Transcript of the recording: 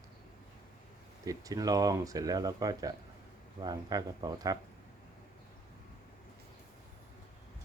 ติดชิ้นรองเสร็จแล้วเราก็จะ วางผ้ากระเป๋าทับ